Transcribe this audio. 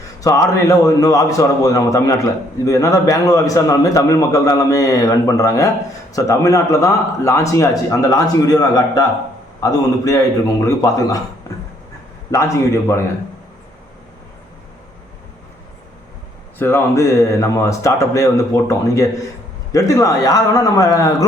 So ஆரணியில் இன்னொரு office வரப்போகுது நம்ம தமிழ்நாட்டில். இது என்னதான் பெங்களூர் ஆஃபீஸாக இருந்தாலுமே தமிழ் மக்கள் தான் எல்லாமே ரன் பண்ணுறாங்க. ஸோ தமிழ்நாட்டில் தான் லான்ச்சிங் ஆச்சு. அந்த லான்ச்சிங் வீடியோ நான் காட்டா, அது வந்து ப்ளே ஆகிட்டு இருக்கும் உங்களுக்கு, பார்த்துக்கலாம். லான்ச்சிங் வீடியோ பாருங்கள். ஸோ இதெல்லாம் வந்து நம்ம ஸ்டார்ட் அப்லேயே வந்து போட்டோம். நீங்கள் எடுத்துக்கலாம், யார் வேணால் நம்ம.